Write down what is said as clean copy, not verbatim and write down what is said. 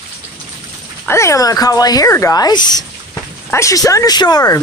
I think I'm going to call it here, guys. That's your thunderstorm.